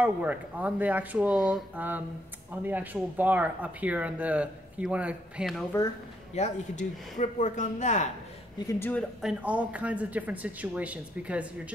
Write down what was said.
Work on the actual bar up here on the, you want to pan over? Yeah, you can do grip work on that. You can do it in all kinds of different situations because you're just